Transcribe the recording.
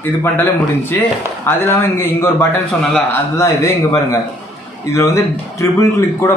இது பண்ணிட்டாலே முடிஞ்சுச்சு. அது இல்லாமல் இங்கே ஒரு பட்டன் சொன்னல, அதுதான் இது. இங்கே பாருங்க, இதில் வந்து ட்ரிபிள் கிளிக் கூட.